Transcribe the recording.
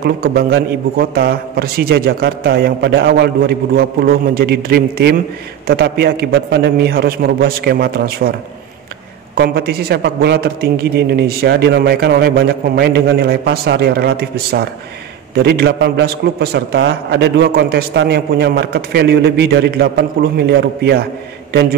Klub kebanggaan ibu kota, Persija Jakarta, yang pada awal 2020 menjadi Dream Team, tetapi akibat pandemi harus merubah skema transfer. Kompetisi sepak bola tertinggi di Indonesia diramaikan oleh banyak pemain dengan nilai pasar yang relatif besar. Dari 18 klub peserta, ada dua kontestan yang punya market value lebih dari 80 miliar rupiah dan